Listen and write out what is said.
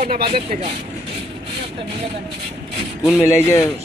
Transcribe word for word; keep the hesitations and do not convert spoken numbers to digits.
না বাজার থেকে। কোন মিলে এই যে।